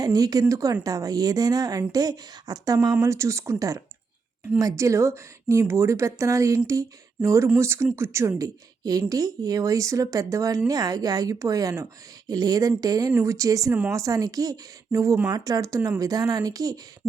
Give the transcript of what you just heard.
నీకెందుకు అంటావా? ఏదైనా అంటే అత్తమామలు చూసుకుంటారు. మధ్యలో నీ బోడి పెత్తనాలు ఏంటి? నోరు మూసుకుని కూర్చోండి. ఏంటి? ఏ వయసులో పెద్దవాడిని ఆగిపోయాను. లేదంటే నువ్వు చేసిన మోసానికి, నువ్వు మాట్లాడుతున్న విధానానికి.